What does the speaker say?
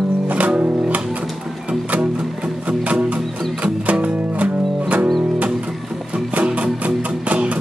(no speech)